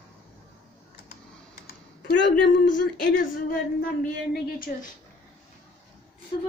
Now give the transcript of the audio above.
Programımızın en hızlılarından bir yerine geçiyoruz. 0.